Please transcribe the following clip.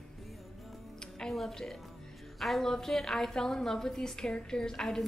I loved it. I loved it. I fell in love with these characters. I did